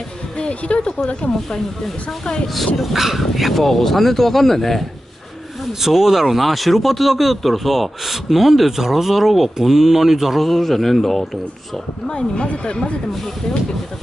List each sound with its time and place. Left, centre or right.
0.4 s speech: left
2.0 s speech: left
2.4 s speech: centre
2.8 s speech: centre
5.7 s speech: centre
10.4 s speech: centre
12.1 s speech: left